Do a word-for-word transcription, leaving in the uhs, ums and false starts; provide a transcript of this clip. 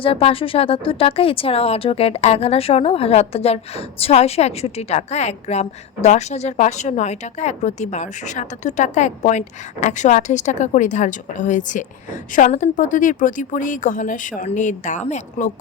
হাজার পাঁচশো সাতাত্তর টাকা। এছাড়াও আঠারো ক্যারেট এক আনা স্বর্ণ সাত হাজার ছয়শো একষট্টি টাকা, এক গ্রাম দশ হাজার পাঁচশো নয় টাকা, এক প্রতি বারোশো সাতাত্তর টাকা, এক পয়েন্ট একশো আঠাশ টাকা করে ধার্য করা হয়েছে। সনাতন পদ্ধতির প্রতি ভরি গহনার স্বর্ণের দাম এক লক্ষ।